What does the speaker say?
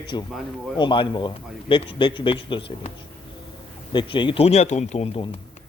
맥주. 많이 먹어요? 어, 많이 먹어. 아, 이게 맥주, 맥주, 맥주 들었어요, 맥주. 맥주. 이게 돈이야, 돈, 돈, 돈.